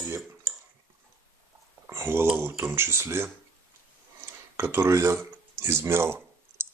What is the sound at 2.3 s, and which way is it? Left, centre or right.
Speech, right.